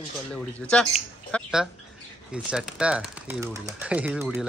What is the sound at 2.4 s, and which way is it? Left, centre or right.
Speech, centre.